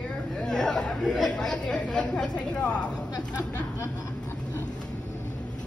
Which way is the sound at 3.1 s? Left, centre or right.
Left.